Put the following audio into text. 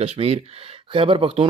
Kashmir, Khyber Pakhtun.